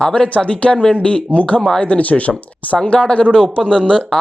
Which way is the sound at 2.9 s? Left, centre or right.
Left.